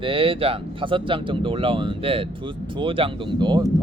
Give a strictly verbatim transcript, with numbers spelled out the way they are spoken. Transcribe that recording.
네 장, 다섯 장 정도 올라오는데 두, 두어 장 정도.